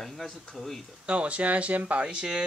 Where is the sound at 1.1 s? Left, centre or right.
Right.